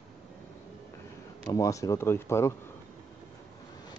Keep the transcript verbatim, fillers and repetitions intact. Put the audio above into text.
Vamos a hacer otro disparo.